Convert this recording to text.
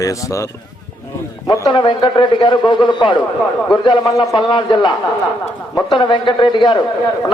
వైఎస్ఆర్. ముత్తన వెంకటరెడ్డి గారు, గోగులపాడు, గురజాల మండలం, పల్నాడు జిల్లా. ముత్తన వెంకటరెడ్డి గారు.